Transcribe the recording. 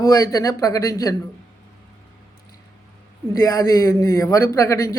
అయితేనే ప్రకటించిండు. అది ఎవరు ప్రకటించారు?